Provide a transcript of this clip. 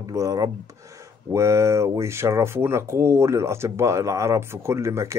يا رب، ويشرفونا كل الأطباء العرب في كل مكان.